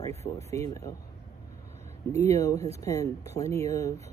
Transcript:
Right for a female. Ne-Yo has penned plenty of